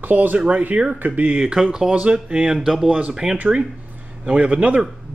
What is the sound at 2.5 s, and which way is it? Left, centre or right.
Speech, centre.